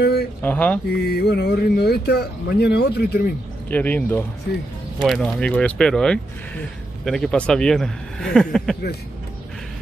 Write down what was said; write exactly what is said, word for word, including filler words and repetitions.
Ajá. Y bueno, hoy rindo esta, mañana otra y termino. Qué lindo. Sí. Bueno, amigo, espero, ¿eh? Sí. Tiene que pasar bien. Gracias, gracias.